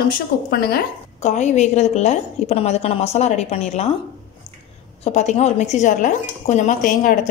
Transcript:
நிமிஷம் குக் பண்ணுங்கள். காய் வேகிறதுக்குள்ளே இப்போ நம்ம அதுக்கான மசாலா ரெடி பண்ணிடலாம். ஸோ பார்த்திங்கன்னா ஒரு மிக்சி ஜாரில் கொஞ்சமாக தேங்காய் எடுத்து.